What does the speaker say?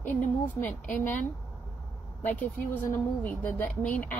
In the movement. Amen. Like if you was in a movie, the main